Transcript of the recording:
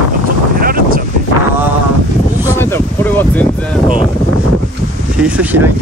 ちょっと減らるっちゃね。ああ、こう考えたらこれは全然。フェース開いて。